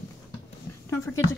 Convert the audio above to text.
Don't forget to